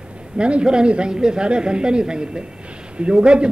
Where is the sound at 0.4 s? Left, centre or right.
Right.